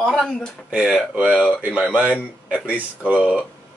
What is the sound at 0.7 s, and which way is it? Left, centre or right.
Speech, centre.